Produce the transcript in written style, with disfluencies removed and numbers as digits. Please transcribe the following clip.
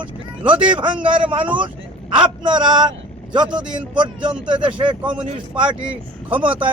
নদী ভাঙ্গার মানুষ, আপনারা যতদিন পর্যন্ত দেশে কমিউনিস্ট পার্টি ক্ষমতায়।